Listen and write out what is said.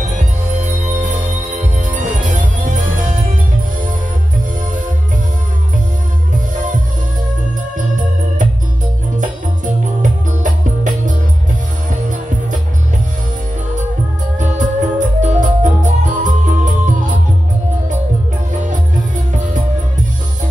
(no speech)